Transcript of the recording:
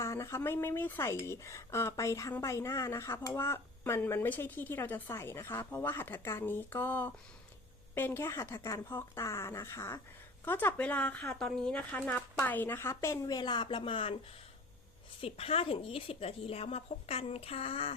นะคะไม่ใส่ ไปทั้งใบหน้านะคะ เพราะว่ามันไม่ใช่ที่ที่เราจะใส่นะคะ เพราะว่าหัตถการนี้ก็ เป็นแค่หัตถการพอกตานะคะ ก็จับเวลาค่ะตอนนี้นะคะนับไปนะคะ เป็นเวลาประมาณ 15-20 นาทีแล้วมาพบกันค่ะ